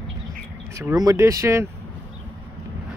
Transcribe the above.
It's a room addition.